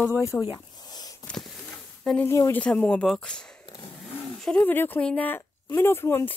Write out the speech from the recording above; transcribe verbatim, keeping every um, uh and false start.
All the way, so yeah. Then in here we just have more books. Should I do a video clean that? Let me know if you want.